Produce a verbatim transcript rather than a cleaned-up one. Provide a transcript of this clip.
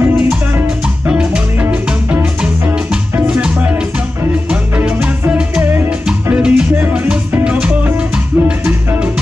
Tan bonita y tan preciosa, se parece a mí. Cuando yo me acerqué, le dije varios piropos. Lupita, Lupita.